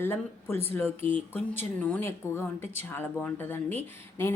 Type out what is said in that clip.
అల్లం పులుసులోకి కొంచెం నూనె ఎక్కువగా ఉంటే చాలా బాగుంటుందండి. నేను.